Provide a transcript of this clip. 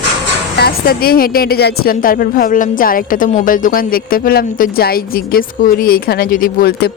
রাস্তা দিয়ে হেঁটে হেঁটে যাচ্ছিলাম, তারপর ভাবলাম যে আরেকটা তো মোবাইল দোকান দেখতে পেলাম, তো যাই জিজ্ঞেস করি এইখানে যদি বলতে।